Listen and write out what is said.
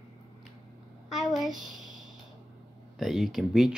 I wish that you can beat